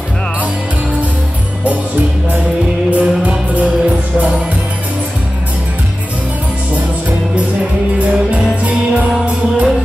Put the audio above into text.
Op zoek naar weer een andere schat. Soms kom je tegen met die andere.